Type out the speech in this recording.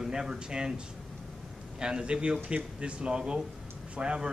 Never change, and they will keep this logo forever.